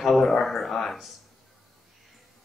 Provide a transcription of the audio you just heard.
Color are her eyes?